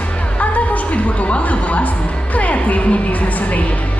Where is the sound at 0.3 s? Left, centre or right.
Left.